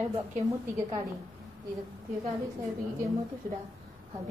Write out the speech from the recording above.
Saya buat kemo 3 kali. Tiga kali saya pergi kemo tu sudah.